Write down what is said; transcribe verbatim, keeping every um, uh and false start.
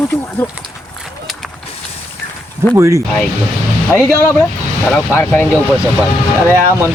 હું બોલી. આવી ગયો. અહીં જવાનું આપણે. તળાવ પાર કરીને જવું પડશે પણ. અરે આ મન.